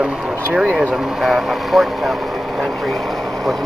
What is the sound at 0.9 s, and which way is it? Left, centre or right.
A man's voice, centre.